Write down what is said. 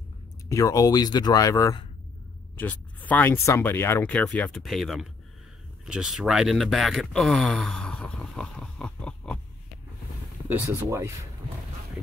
You're always the driver. Just find somebody. I don't care if you have to pay them. Just ride in the back and oh, this is life.